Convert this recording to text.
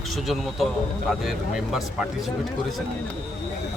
100 জন মতো তাদের members participate করেছেন।